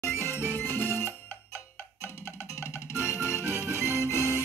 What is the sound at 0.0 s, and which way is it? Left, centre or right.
Music, left.